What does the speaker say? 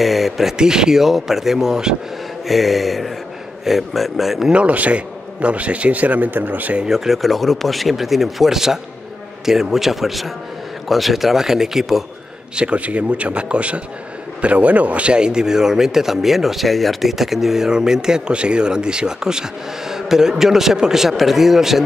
Prestigio, perdemos... No lo sé, no lo sé, sinceramente no lo sé. Yo creo que los grupos siempre tienen fuerza, tienen mucha fuerza. Cuando se trabaja en equipo se consiguen muchas más cosas. Pero bueno, o sea, individualmente también, o sea, hay artistas que individualmente han conseguido grandísimas cosas. Pero yo no sé por qué se ha perdido el sentido.